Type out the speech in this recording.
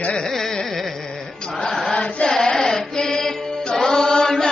மாசற்கு.